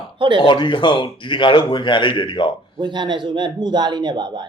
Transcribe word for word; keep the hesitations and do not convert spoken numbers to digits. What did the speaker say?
ဟုတ်တယ်။ အော်ဒီကောင်ဒီဒီကတော့ဝန်ခံလိုက်တယ်ဒီကောင် ဝန်ခံတယ်ဆိုမဲ့မှုသားလေးနဲ့ပါပါ။